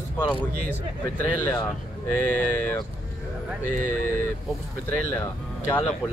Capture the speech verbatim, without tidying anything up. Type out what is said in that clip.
Παραγωγής πετρέλαια, ε, ε, όπως πετρέλαια και άλλα πολλά.